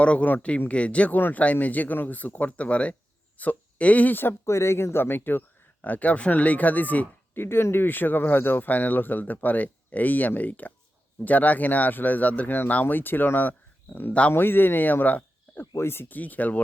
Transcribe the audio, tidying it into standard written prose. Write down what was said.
বড় কোনো টিমকে যে কোনো টাইমে যে কোনো কিছু করতে পারে। সো এই হিসাব করে কিন্তু আমি একটু ক্যাপশন লেখা দিছি, টি-20 বিশ্বকাপে হয়তো ফাইনালও খেলতে পারে এই আমেরিকা, যারা কিনা আসলে যাদের কিনা নামই ছিল না, দামই দেই নেই, আমরা কইছি কি খেলবো।